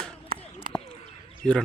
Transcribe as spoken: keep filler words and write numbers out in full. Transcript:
இவர்.